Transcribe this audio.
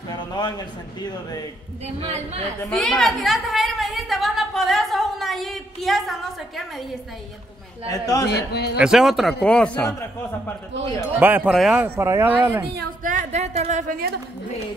Pero no en el sentido de... De mal, mal. Sí, me tiraste ahí y me dijiste, vos no podés, sos una allí tiesa, no sé qué, me dijiste ahí en tu mente. Entonces, esa es otra cosa. Esa es otra cosa aparte tuya. Vaya, para allá, dale. Niña, usted, déjate estarlo defendiendo.